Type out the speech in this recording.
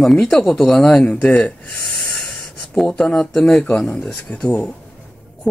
見たことがないので、スポータナってメーカーなんですけど、こ